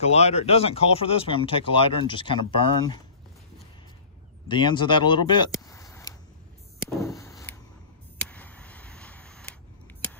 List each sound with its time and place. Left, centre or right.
0.0 s speech: left
4.5 s speech: centre
7.0 s a sound: centre